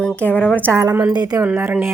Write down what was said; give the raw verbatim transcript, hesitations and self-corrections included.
ఇంకెవరెవరు చాలా మంది అయితే ఉన్నారండి.